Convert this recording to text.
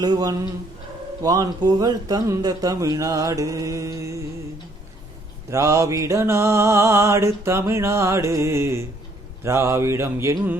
வள்ளுவன் வான் புகழ் தந்த தமிழ்நாடு. திராவிட நாடு தமிழ்நாடு, திராவிடம்.